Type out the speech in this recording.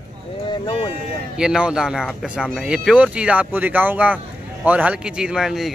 ये 9 दाना है आपके सामने। ये प्योर चीज़ आपको दिखाऊंगा और हल्की चीज़ मैं नहीं।